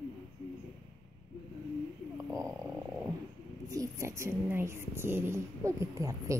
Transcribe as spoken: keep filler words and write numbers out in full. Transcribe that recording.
Oh, she's such a nice kitty. Look at that face.